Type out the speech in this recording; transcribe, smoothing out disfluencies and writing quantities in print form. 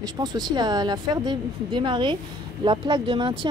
Et je pense aussi la faire démarrer la plaque de maintien.